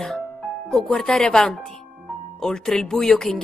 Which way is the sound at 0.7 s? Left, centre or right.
Centre.